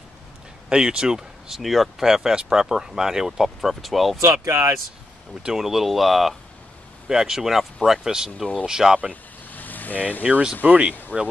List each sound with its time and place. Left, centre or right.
0.7 s speech: centre
1.6 s speech: centre
2.0 s speech: centre
4.2 s speech: right
5.4 s speech: centre
9.1 s vehicle: left
10.6 s speech: right
11.1 s speech: left